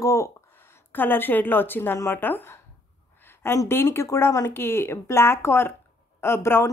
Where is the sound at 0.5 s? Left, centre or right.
Left.